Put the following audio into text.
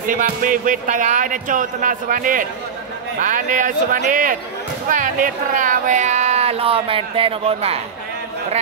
សេវាពីវិតទៅហើយ នៅចូលទៅណាសវណ្ណិត បាទ នេះឲ្យសវណ្ណិត សវណ្ណិតត្រាវែល្អមែនតើបងប្អូនបាទ។